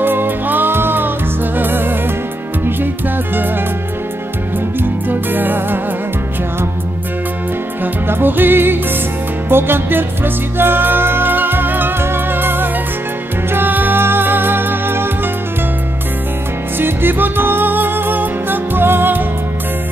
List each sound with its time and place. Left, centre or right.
0.0 s music: right
5.1 s music: right
7.8 s music: right
16.7 s music: right